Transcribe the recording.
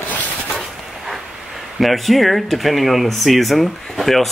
Now here, depending on the season, they also